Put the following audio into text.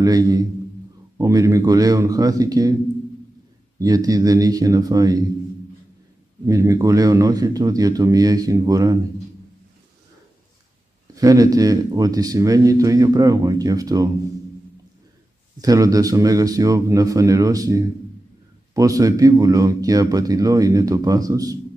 Λέγει, ο μυρμηκολέων χάθηκε γιατί δεν είχε να φάει. Μυρμηκολέων όχι το δια το μη έχειν βοράν. Φαίνεται ότι σημαίνει το ίδιο πράγμα και αυτό. Θέλοντας ο Μέγας Ιώβ να φανερώσει πόσο επίβουλο και απατηλό είναι το πάθος,